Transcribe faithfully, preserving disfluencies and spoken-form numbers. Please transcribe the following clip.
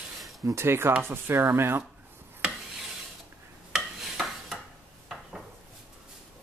And take off a fair amount.